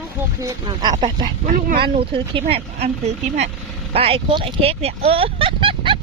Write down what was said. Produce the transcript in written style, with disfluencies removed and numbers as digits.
โคกเค้กนะ อ่ะไปไปมาหนูถือคลิปให้อันถือคลิปให้ไปไอ้โคกไอ้เค้กเนี่ยเออ